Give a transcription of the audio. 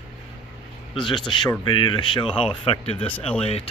This is just a short video to show how effective this LA